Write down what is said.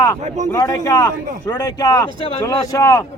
15 টাকা, 16 টাকা, 1600।